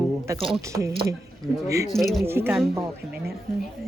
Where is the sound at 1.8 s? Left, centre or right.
Centre.